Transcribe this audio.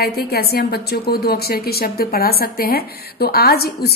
थे कैसे हम बच्चों को दो अक्षर के शब्द पढ़ा सकते हैं। तो आज उसी।